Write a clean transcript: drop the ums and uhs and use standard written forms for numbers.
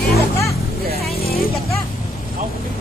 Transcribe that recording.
Vịt đó. Vịt đó.